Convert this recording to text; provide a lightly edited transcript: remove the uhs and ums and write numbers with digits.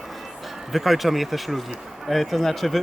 Wykończą mnie te szlugi. To znaczy.